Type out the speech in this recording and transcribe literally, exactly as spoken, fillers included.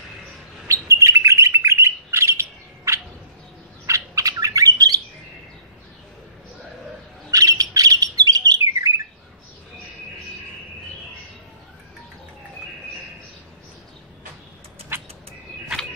(no speech)